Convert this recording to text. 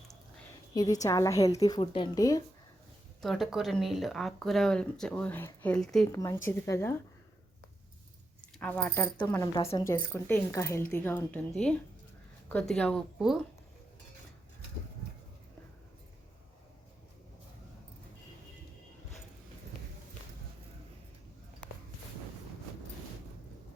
ఇది చాలా healthy food అండి. తోటకూర నీళ్ళు, ఆకుకూర హెల్తీకి మంచిది కదా. ఆ వాటర్తో మనం రసం చేసుకుంటే ఇంకా హెల్తీగా ఉంటుంది. కొద్దిగా ఉప్పు,